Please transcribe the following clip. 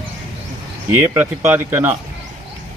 ఏ ప్రతిపాదికన?